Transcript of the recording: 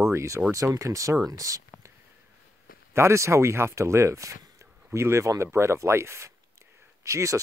Worries or its own concerns. That is how we have to live. We live on the bread of life. Jesus.